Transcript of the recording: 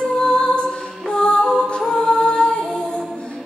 No crying.